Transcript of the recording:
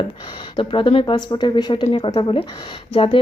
তো প্রথমে পাসপোর্টের বিষয়টা নিয়ে কথা বলি। যাদের